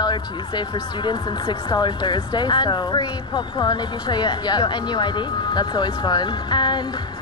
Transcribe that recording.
Tuesday for students and $6 Thursday. And free popcorn if you show your NUID. That's always fun. And